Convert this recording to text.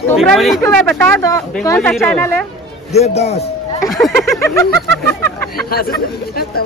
तुम्हारा यूट्यूब है, बता दो कौन सा चैनल है? देवदास।